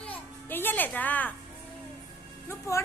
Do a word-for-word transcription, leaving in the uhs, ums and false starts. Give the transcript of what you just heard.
వెయ్యలేదా? నువ్వు?